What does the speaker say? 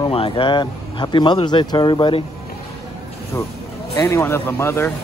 Oh my God. Happy Mother's Day to everybody. To anyone that's a mother.